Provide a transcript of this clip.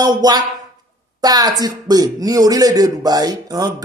Wá tá a ti pè ní orílẹ̀-èdè Dubai.